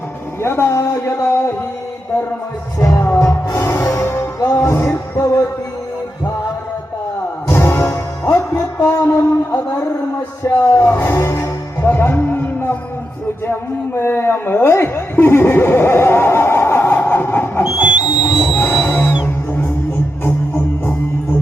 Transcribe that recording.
ಯದಾ ಯದಾ ಹಿ ಧರ್ಮಸ್ಯ ಗ್ಲಾನಿರ್ಭವತಿ ಭಾರತ, ಅಭ್ಯುತ್ಥಾನಂ ಅಧರ್ಮಸ್ಯ ತದನ್ನಂ ಸೃಜಮ್ಯಹಂ.